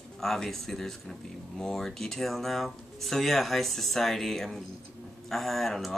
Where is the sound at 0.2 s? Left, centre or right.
Centre.